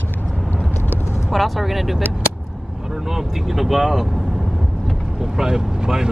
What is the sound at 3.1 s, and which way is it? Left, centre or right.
Speech, centre.